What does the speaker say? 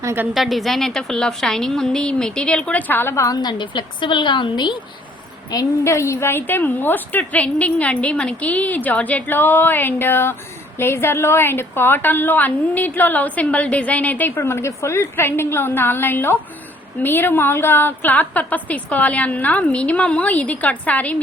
మనకంతా డిజైన్ అయితే full of shining ఉంది. ఈ మెటీరియల్ కూడా చాలా బాగుందండి, ఫ్లెక్సిబుల్గా ఉంది. అండ్ ఇవైతే మోస్ట్ ట్రెండింగ్ అండి మనకి జార్జెట్లో అండ్ లేజర్లో అండ్ కాటన్లో అన్నిట్లో love symbol design అయితే ఇప్పుడు మనకి ఫుల్ ట్రెండింగ్లో ఉంది ఆన్లైన్లో. మీరు మామూలుగా క్లాత్ పర్పస్ తీసుకోవాలి అన్న మినిమమ్ ఇది కట్ శారీ.